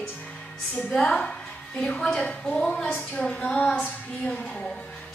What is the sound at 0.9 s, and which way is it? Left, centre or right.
A woman's voice, centre.